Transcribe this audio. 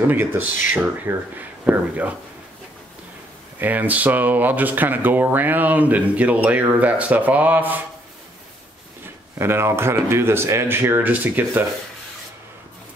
Let me get this shirt here. There we go. And so I'll just kind of go around and get a layer of that stuff off. And then I'll kind of do this edge here just to get the